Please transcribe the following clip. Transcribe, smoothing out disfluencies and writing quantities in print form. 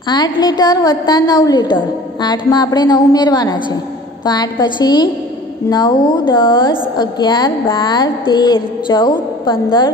8 litre વત્તા 9 litre. 8માં આપણે 9 ઉમેરવાના છે, તો 8 પછી 9, 10, 11, 12, 13, 14, 15.